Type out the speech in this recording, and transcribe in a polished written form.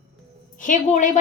हे गोळे.